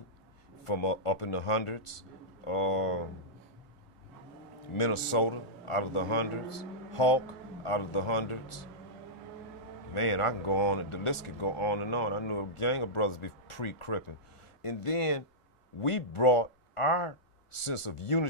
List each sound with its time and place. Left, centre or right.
0.7 s speech: left
4.7 s speech: left
9.9 s speech: left